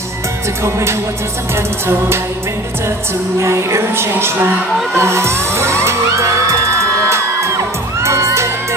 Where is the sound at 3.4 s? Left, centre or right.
Right.